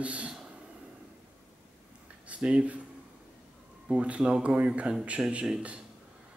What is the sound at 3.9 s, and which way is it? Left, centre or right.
Speech, centre.